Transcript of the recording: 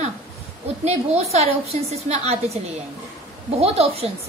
उतने बहुत सारे ऑप्शंस इसमें आते चले जाएंगे, बहुत ऑप्शंस।